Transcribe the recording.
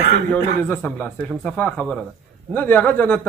او نه دې زه سملاستی شم، صفا خبره ده، نه دې هغه جنت.